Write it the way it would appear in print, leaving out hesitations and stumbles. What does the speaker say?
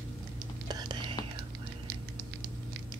The day away.